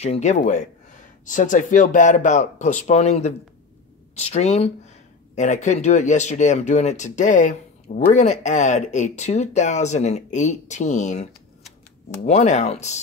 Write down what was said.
Stream giveaway. Since I feel bad about postponing the stream and I couldn't do it yesterday, I'm doing it today. We're going to add a 2018 1 ounce.